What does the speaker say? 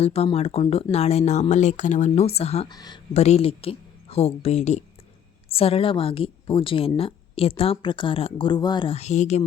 ಮಾಡಿಕೊಂಡು ನಾಳೆ ನಾಮಲೇಖನವನ್ನು ಸಹ ಬರೀಲಿಕ್ಕೆ ಹೋಗಬೇಡಿ. ಸರಳವಾಗಿ ಪೂಜೆಯನ್ನು ಯಥಾಪ್ರಕಾರ ಗುರುವಾರ ಹೇಗೆ.